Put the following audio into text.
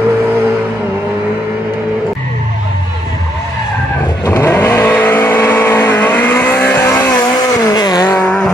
(no speech)